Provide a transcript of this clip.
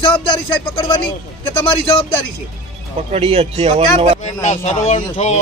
જવાબદારી સાહેબ પકડવાની કે તમારી જવાબદારી છે? પકડીએ જ છીએ અવારનવાર. સરવણ છો.